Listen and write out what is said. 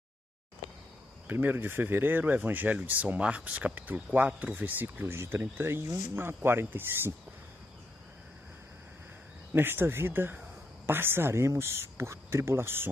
1º de fevereiro, Evangelho de São Marcos, capítulo 4, versículos de 31 a 45. Nesta vida passaremos por tribulações.